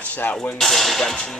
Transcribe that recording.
That Wings of Redemption.